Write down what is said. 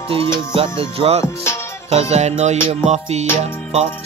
Do you got the drugs? 'Cause I know you're mafia fuck.